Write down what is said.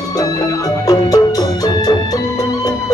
(no speech)